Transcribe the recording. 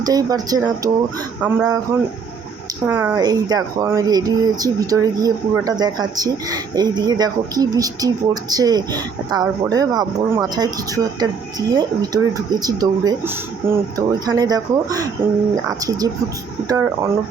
খুলতেই পারছে না। তো আমরা এখন এই দেখো আমি রেডি হয়েছি, ভিতরে গিয়ে পুরোটা দেখাচ্ছি। এই দিকে দেখো কি বৃষ্টি পড়ছে। তারপরে ভাব্যর মাথায় কিছু একটা দিয়ে ভিতরে ঢুকেছি দৌড়ে। তো এখানে দেখো আজকে যে পুচকুটার অন্ন।